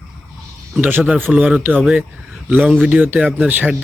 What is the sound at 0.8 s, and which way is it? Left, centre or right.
Speech, right.